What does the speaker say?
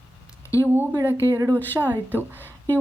ಈ ಹೂ ಬಿಡೋಕ್ಕೆ 2 ವರ್ಷ ಆಯಿತು. ಈ.